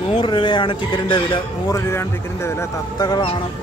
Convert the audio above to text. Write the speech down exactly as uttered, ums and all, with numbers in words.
നൂറ് രൂപയാണ് ടിക്കറ്റിന്റെ വില. നൂറ് രൂപയാണ് ടിക്കറ്റിന്റെ വില. തത്തകളാണ്.